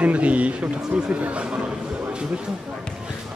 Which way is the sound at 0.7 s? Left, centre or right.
Centre.